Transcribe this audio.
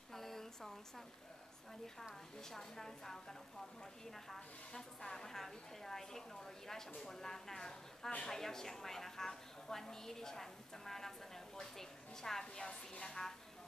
หนึ่งสองสาม สวัสดีค่ะ ดิฉันนางสาวกนกพรโพธินะคะ นักศึกษามหาวิทยาลัยเทคโนโลยีราชมงคลล้านนา ภาคพายัพเชียงใหม่นะคะ วันนี้ดิฉันจะมานำเสนอโปรเจกต์วิชา PLC นะคะ